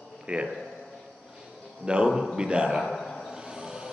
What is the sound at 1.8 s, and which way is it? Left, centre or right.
Speech, centre.